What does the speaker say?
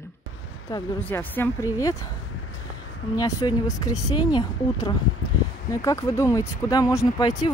Так, друзья, всем привет! У меня сегодня воскресенье, утро. Ну и как вы думаете, куда можно пойти в